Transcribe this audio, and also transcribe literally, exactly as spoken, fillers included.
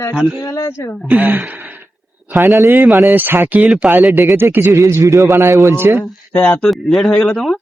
Finally মানে Shakil pilot ডেকেছে, কিছু রিলস ভিডিও বানায় বলছে। তা এত লেট হয়ে গেল তোমার?